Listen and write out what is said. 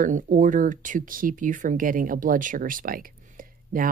In order to keep you from getting a blood sugar spike. Now,